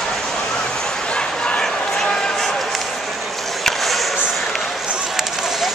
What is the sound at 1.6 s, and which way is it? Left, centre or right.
Run, centre.